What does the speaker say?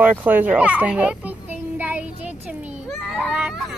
Our clothes are all stained up. Everything that you did to me.